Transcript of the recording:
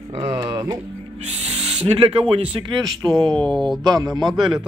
Ну, ни для кого не секрет, что данная модель это